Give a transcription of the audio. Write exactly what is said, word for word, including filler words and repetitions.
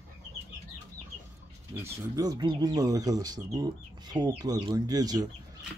Neyse, biraz durgunlar arkadaşlar. Bu soğuklardan gece.